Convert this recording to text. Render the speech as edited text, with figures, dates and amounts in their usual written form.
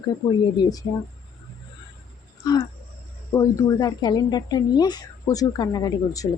ওকে পরিয়ে দিয়েছিলাম। আর ওই দুর্গার ক্যালেন্ডারটা নিয়ে প্রচুর কান্নাকাটি করছিল।